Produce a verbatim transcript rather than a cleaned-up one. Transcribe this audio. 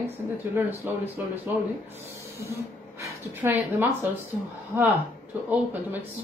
And that you learn slowly, slowly, slowly to train the muscles to uh, to open, to make.